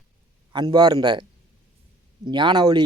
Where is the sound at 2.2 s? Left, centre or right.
Centre.